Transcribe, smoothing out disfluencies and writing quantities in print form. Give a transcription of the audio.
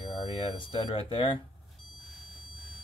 Already had a stud right there.